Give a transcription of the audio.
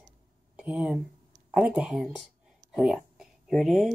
Damn. I like the hands. So yeah, here it is.